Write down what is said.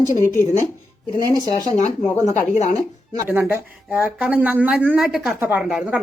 5 minute ഇരുന്നതിന് ശേഷം ഞാൻ മുഖം ഒന്ന് കഴുകിയതാണ്. പറ്റുന്നുണ്ട്. കാരണം നന്നായിട്ട് കറുത്ത പാടുണ്ടായിരുന്നു.